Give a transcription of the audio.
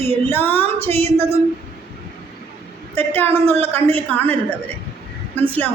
എല്ലാം ചെയ്യുന്നതും തെറ്റാണെന്നുള്ള കണ്ണിൽ കാണരുത് അവരെ. മനസ്സിലാവും?